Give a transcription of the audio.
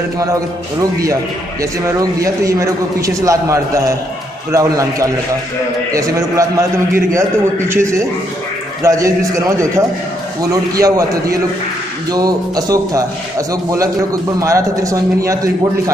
के मारा रोक दिया। जैसे मैं रोक दिया तो ये मेरे को पीछे से लात मारता है, राहुल नाम का लड़का। जैसे मेरे को लात मारा तो मैं गिर गया, तो वो पीछे से राजेश विश्वकर्मा जो था वो लोड किया हुआ था। तो ये लोग जो अशोक था, अशोक बोला कि मेरे को एक बार मारा था, तेरे समझ में नहीं आया तो रिपोर्ट लिखा।